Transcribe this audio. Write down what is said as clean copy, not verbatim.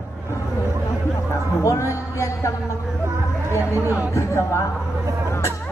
คนเรียนจำเรียนนี่วิศวะ